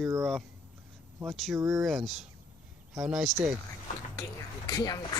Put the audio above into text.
Watch your rear ends. Have a nice day. Damn.